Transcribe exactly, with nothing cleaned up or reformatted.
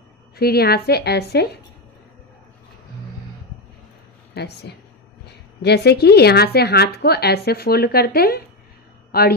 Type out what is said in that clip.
फिर यहाँ से ऐसे ऐसे, जैसे कि यहाँ से हाथ को ऐसे फोल्ड करते हैं और।